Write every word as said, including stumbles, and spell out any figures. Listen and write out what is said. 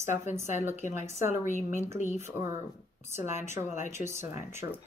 Stuff inside looking like celery, mint leaf, or cilantro. Well, I choose cilantro.